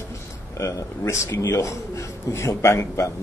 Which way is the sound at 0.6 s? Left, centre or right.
Left.